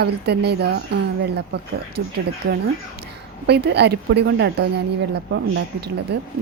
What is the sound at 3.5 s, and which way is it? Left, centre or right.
Speech, right.